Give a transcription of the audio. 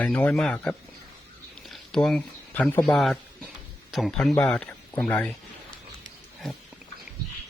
น้อยมากครับ ตวง1,000 กว่าบาท 2,000 บาทครับกำไร ครับ